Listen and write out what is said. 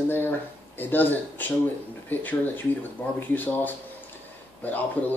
In there. It doesn't show it in the picture that you eat it with barbecue sauce, but I'll put a little.